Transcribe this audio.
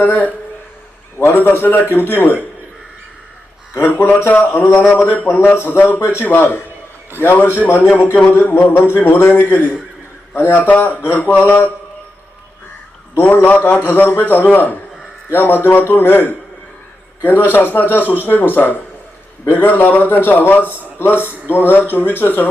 वाढत असलेल्या किमतीमुळे घरकुलाच्या अनुदानामध्ये 50,000 रुपयाची वाढ यावर्षी माननीय मुख्यमंत्री मंत्री महोदयांनी केली आणि आता घरकुलाला 2,08,000 रुपयेचं अनुदान या माध्यमातून मिळेल. केंद्र शासनाच्या सूचनेनुसार बेघर लाभार्थ्यांचा आवास प्लस 2024चे सर्व.